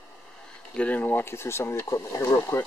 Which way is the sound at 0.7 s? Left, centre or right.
Left.